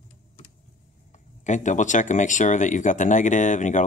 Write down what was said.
Okay, double check and make sure that you've got the negative and you got